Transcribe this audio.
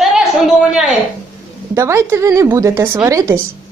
Береш, он воняє. Давайте ви не будете сваритись.